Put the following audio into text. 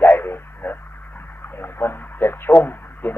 หญ่เลยนะ มันจะชุ่มที่